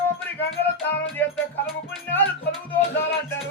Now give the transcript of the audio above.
గంగల స్నానం చేస్తే కలుగు పుణ్యాలు తొలుగు దోషాలు అంటారు.